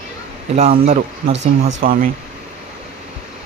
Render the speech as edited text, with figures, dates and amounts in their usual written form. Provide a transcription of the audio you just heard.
ఇలా అందరూ నరసింహస్వామి.